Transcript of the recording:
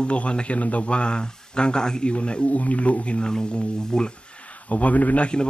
Taucoko ena kena dau vaqaqaaki iko na u'u ni lo'u ki na noqu bula. Au vakavinavinaka kina.